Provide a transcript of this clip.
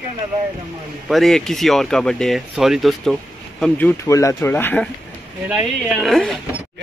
पर ये किसी और का बर्थडे है। सॉरी दोस्तों, हम झूठ बोला थोड़ा।